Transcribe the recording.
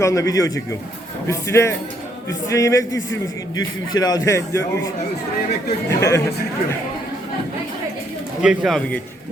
Şu anda video çekiyorum. Üstüne yemek düşürmüş herhalde, dökmüş. Üstüne yemek dökmüş. Geç abi geç.